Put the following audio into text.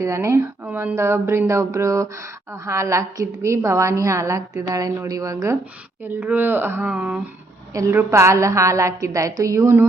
ಇದ್ದಾನೆ. ಒಂದು ಒಬ್ಬರಿಂದ ಒಬ್ಬರು ಹಾಲು ಹಾಕಿದ್ವಿ. ಭವಾನಿ ಹಾಲು ಹಾಕ್ತಿದ್ದಾಳೆ ನೋಡಿ ಇವಾಗ. ಎಲ್ಲರೂ ಪಾಲು ಹಾಲು ಹಾಕಿದ್ದಾಯಿತು. ಇವನು.